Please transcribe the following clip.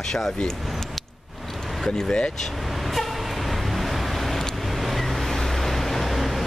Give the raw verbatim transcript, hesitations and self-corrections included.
Chave canivete.